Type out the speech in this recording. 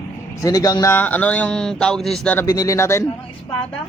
Sinigang na, ano yung tawag sa isda na binili natin? Parang espada.